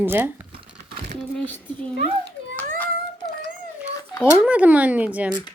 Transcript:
Önce. Birleştireyim. Olmadı mı anneciğim?